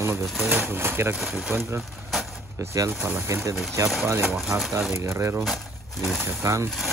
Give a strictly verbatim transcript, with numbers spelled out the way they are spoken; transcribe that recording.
Uno de ustedes, donde quiera que se encuentren. Especial para la gente de Chiapas, de Oaxaca, de Guerrero, de Michoacán.